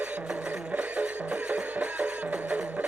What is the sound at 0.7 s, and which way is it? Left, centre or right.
Music, right.